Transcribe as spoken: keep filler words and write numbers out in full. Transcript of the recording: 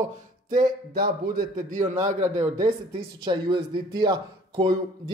te da budete dio nagrade od deset tisuća U S D T-a koju.